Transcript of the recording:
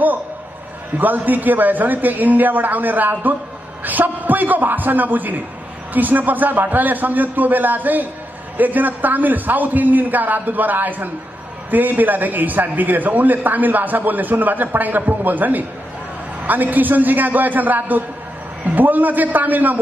गल्ती के भएछ भने त्यो इन्डियाबाट आउने राजदूत सबैको भाषा नबुझिने। कृष्ण प्रसाद भट्टराईले सम्झ्यो त्यो बेला चाहिँ एकजना तामिल साउथ इन्डियनका राजदूतबाट आएछन्, त्यही बेलादेखि हिसाब बिग्रेछ। उनले तामिल भाषा बोल्ने सुन्नु भएको छ, पड्याङ र पुङ बोल्छ नि। अनि किशनजी कहाँ गएछन् राजदूत, बोल्न चाहिँ तामिलमा।